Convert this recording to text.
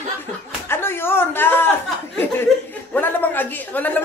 Ano yun? Ah, wala namang.